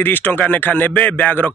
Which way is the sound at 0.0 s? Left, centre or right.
Left.